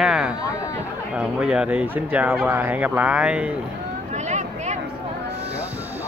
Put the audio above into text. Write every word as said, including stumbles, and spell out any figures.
À, bây giờ thì xin chào và hẹn gặp lại.